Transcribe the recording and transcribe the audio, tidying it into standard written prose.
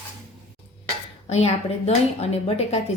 અહીંયા આપણે દહીં અને બટેકાથી.